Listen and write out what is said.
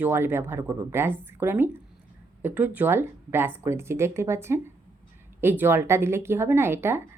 জল ব্যবহার করব। ব্রাশ করে আমি একটু জল ব্রাশ করে দিচ্ছি, দেখতে পাচ্ছেন? এই জলটা দিলে কি হবে না, এটা।